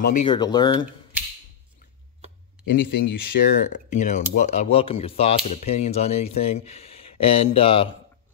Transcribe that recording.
I'm eager to learn anything you share, you know, and I welcome your thoughts and opinions on anything. And